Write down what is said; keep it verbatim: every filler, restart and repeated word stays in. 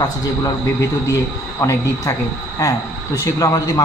আছে যেগুলোর ভেতর দিয়ে অনেক ডিপ থাকে, হ্যাঁ, তো সেগুলো আমরা যদি।